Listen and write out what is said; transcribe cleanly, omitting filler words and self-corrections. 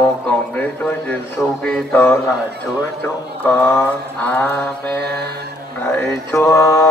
Cùng Đức Chúa Giêsu Kitô là Chúa chúng con. Amen. Lạy Chúa.